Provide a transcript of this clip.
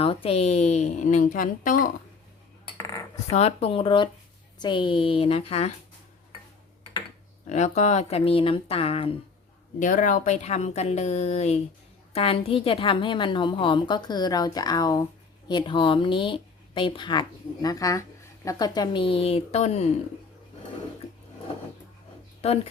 วเจ1ช้อนโต๊ะ ซอสปรุงรสเจนะคะ แล้วก็จะมีน้ำตาล เดี๋ยวเราไปทำกันเลย การที่จะทำให้มันหอมๆก็คือเราจะเอาเห็ดหอมนี้ไปผัดนะคะ แล้วก็จะมีต้น